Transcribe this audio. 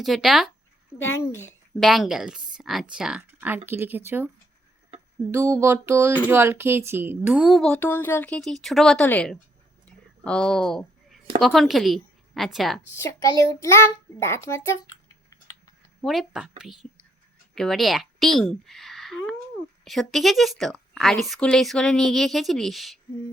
এটা? Bangle. Bangles. আচ্ছা, আর কি লিখেছো? দু বোতল জল খেয়েছি। দু বোতল জল খেয়েছি, ছোট বোতলের। ও, কখন খেলি? আচ্ছা। সকালে উঠলাম, দাঁত মাজলাম। ওরে বাপরে, একেবারে অ্যাক্টিং। সত্যি খেয়েছিস তো? আর স্কুলে স্কুলে নিয়ে গিয়ে খেয়েছিলিস?